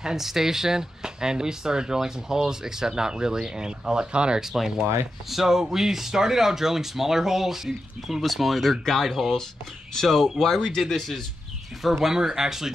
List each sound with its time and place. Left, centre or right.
0.0 s speech: centre